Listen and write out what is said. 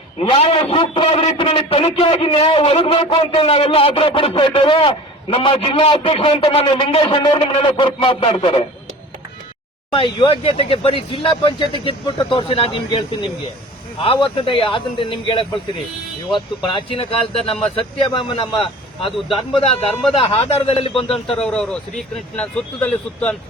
ನ್ಯಾಯ ಸೂಕ್ತವಾದ ರೀತಿಯಲ್ಲಿ ತನಿಖೆಯಾಗಿ ನ್ಯಾಯ ಒದಗಬೇಕು ಅಂತ ನಾವೆಲ್ಲ ಆಗ್ರಹ ಪಡಿಸ್ತಾ ಇದ್ದೇವೆ. ನಮ್ಮ ಜಿಲ್ಲಾ ಅಧ್ಯಕ್ಷ ಅಂತ ಮಾನ್ಯ ಲಿಂಗೇಶ್ ಅಣ್ಣವರು ನಿಮ್ಮನ್ನೆಲ್ಲ ಕುರಿತು ಮಾತನಾಡ್ತಾರೆ. ನಿಮ್ಮ ಯೋಗ್ಯತೆಗೆ ಬರೀ ಜಿಲ್ಲಾ ಪಂಚಾಯತ್ ಗೆದ್ಬಿಟ್ಟು ತೋರಿಸಿ, ನಾನು ನಿಮ್ಗೆ ಹೇಳ್ತೀನಿ. ನಿಮ್ಗೆ ಆವತ್ತಿನ ಅದನ್ನ ನಿಮ್ಗೆ ಹೇಳಕ್ ಬರ್ತೀನಿ. ಇವತ್ತು ಪ್ರಾಚೀನ ಕಾಲದ ನಮ್ಮ ಸತ್ಯಭಾಮ, ನಮ್ಮ ಅದು ಧರ್ಮದ ಆಧಾರದಲ್ಲಿ ಬಂದಂತರವರು ಶ್ರೀಕೃಷ್ಣ ಸುತ್ತದಲ್ಲಿ ಸುತ್ತ ಅಂತ.